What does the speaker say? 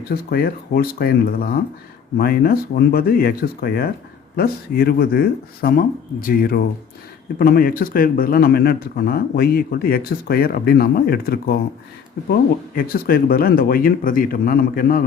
X square whole ஸ்கொயர்னு எழுதலாம். Minus 9 X square plus 20 சமம் 0. இப்போ நம்ம எக்ஸ் ஸ்கொயருக்கு பதிலாக நம்ம என்ன எடுத்திருக்கோம்னா, y equal to x square அப்படின்னு நம்ம எடுத்திருக்கோம். இப்போது எக்ஸ் ஸ்கொயருக்கு பதிலாக இந்த ஒய்ன்னு பிரதியிட்டோம்னா நமக்கு என்ன ஆகும்?